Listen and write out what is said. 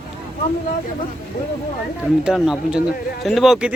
तर मित्रांनो, आपण चंदू, चंदूभाऊ किती?